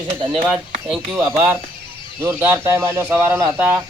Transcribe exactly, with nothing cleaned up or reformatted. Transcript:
છે. ધન્યવાદ, thank you, આભાર. જોરદાર ટાઈમ આલ્યો, સવારના હતા.